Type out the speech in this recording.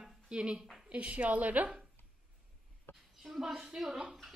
Yeni eşyaları. Şimdi başlıyorum.